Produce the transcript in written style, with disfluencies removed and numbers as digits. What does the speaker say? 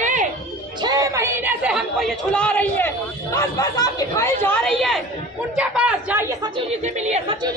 6 महीने से हमको ये झुला रही है। बस बस आपकी फाइल जा रही है उनके पास, जाइए सचिव जी से मिलिए, सचिव।